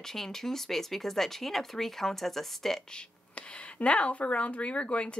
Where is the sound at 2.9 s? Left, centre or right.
Left.